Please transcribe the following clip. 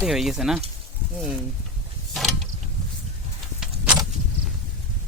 হয়ে গেছে না? হুম।